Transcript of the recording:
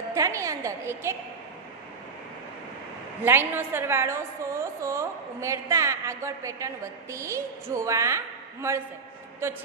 બધાની અંદર એક એક લાઈનનો સરવાળો 100 100 ઉમેરતા આગળ પેટર્ન વધતી જોવા મળશે. તો.